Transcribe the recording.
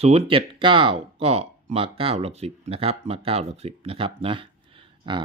079 ก็มา 9 หลัก 10นะครับมา 9 หลัก 10นะครับนะ